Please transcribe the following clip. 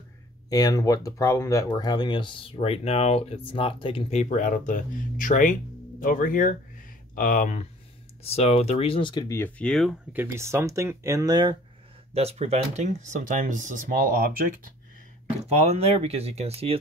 And what the problem that we're having is right now, it's not taking paper out of the tray over here. So the reasons could be a few. It could be something in there that's preventing. Sometimes it's a small object could fall in there because you can see.